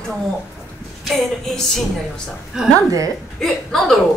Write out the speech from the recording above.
とも NEC になりました。なんで？え、なんだろう。